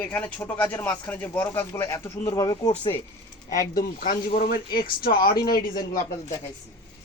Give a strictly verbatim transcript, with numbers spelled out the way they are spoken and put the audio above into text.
এখানে ছোট কাজের মাঝখানে যে বড় কাজগুলো এত সুন্দরভাবে করছে, একদম কাঞ্জিবরমের এক্সট্রা অর্ডিনারি ডিজাইনগুলো আপনাদের দেখাইছি।